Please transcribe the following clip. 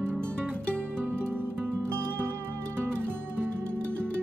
(no speech)